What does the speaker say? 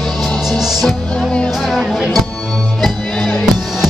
It's a circle.